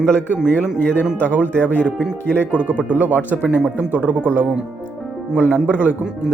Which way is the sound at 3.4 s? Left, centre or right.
Centre.